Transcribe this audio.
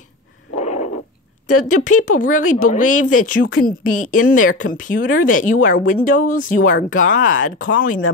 Do people really believe that you can be in their computer, that you are Windows, you are God, calling them?